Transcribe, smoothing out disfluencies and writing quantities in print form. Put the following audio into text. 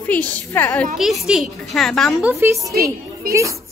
Fish কি stick, হ্যাঁ bamboo fish stick, fish.